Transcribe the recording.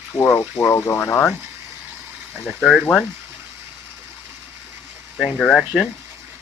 Swirl, swirl going on. And the third one, same direction.